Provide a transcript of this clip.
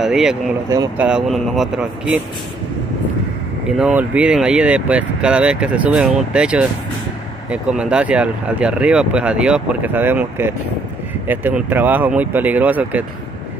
Día, como lo hacemos cada uno de nosotros aquí. Y no olviden ahí de pues cada vez que se suben a un techo, encomendarse al de arriba, pues a Dios, porque sabemos que este es un trabajo muy peligroso que